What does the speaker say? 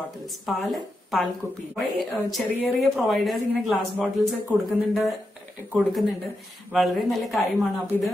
Bottles, പാല് പാൽക്കുപ്പി. കുറെ ചെറിയ ചെറിയ പ്രൊവൈഡേഴ്സ് ഇങ്ങനെ ഗ്ലാസ് ബോട്ടിൽസ് കൊടുക്കുന്നുണ്ട്. വളരെ നല്ല കാര്യമാണ്. അപ്പൊ ഇത്.